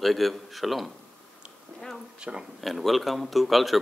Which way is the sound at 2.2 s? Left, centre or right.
Centre.